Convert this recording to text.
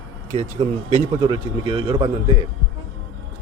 이렇게 지금 매니폴드를 지금 이렇게 열어봤는데.